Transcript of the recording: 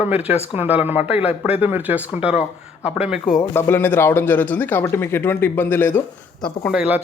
మీరు చేసుకుని ఉండాలన్నమాట. ఇలా ఎప్పుడైతే మీరు చేసుకుంటారో అప్పుడే మీకు డబ్బులు అనేది రావడం జరుగుతుంది. కాబట్టి మీకు ఎటువంటి ఇబ్బంది లేదు, తప్పకుండా ఇలా.